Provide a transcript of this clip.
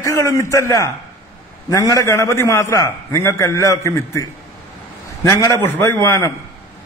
വിളക്കുകളും മിത്തല്ല. ഞങ്ങളുടെ ഗണപതി മാത്ര നിങ്ങൾക്കെല്ലാവർക്കും മിത്ത്. ഞങ്ങളുടെ പുഷ്പവിമാനം.